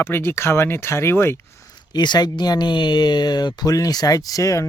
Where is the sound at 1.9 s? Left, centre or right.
Left.